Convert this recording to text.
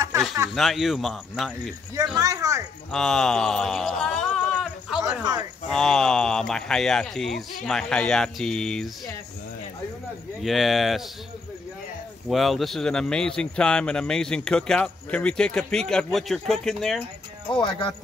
Issue. Not you, Mom. Not you. You're my heart. Ah. You are our heart. Ah, my hayatis, my hayatis. Yes. Yes. Well, this is an amazing time, an amazing cookout. Can we take a peek at what you're cooking there? Oh, I got.